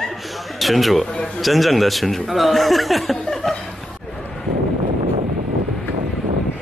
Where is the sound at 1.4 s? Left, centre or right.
Centre.